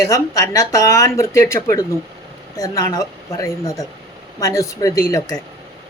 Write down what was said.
അദ്ദേഹം തന്നെത്താൻ പ്രത്യക്ഷപ്പെടുന്നു എന്നാണ് പറയുന്നത് മനുസ്മൃതിയിലൊക്കെ.